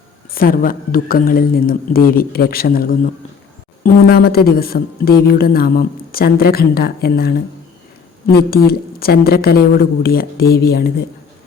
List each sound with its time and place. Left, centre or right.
0.3 s a woman's voice: left